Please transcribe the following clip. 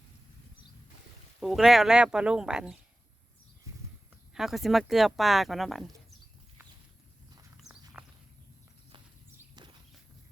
ปลูกแล้วแล้วปลาลุงบัดนี้ เฮาก็สิมาเกลือปลาก่อนเนาะบัดนี้